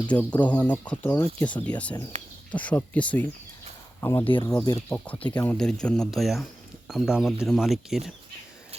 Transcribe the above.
গ্রহ নক্ষত্র অনেক কিছু দিয়েছেন। তো সব কিছুই আমাদের রবের পক্ষ থেকে আমাদের জন্য দয়া। আমরা আমাদের মালিকের।